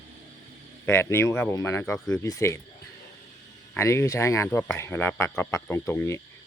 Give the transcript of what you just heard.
8 นิ้วครับผมอันนั้นก็คือพิเศษ อันนี้คือใช้งานทั่วไป เวลาปักก็ปักตรงๆนี้